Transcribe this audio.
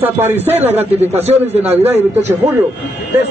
Desaparecer las gratificaciones de Navidad y 28 de julio.